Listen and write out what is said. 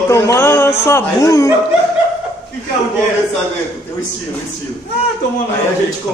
Tomar sabu. Que carro que é? Vamos ver se aguenta. Tem um estilo, um estilo. Ah, tomou não. Aí a gente.